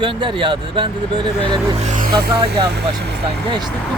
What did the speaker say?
Gönder ya dedi. Ben dedi böyle böyle bir kaza geldi başımızdan geçti.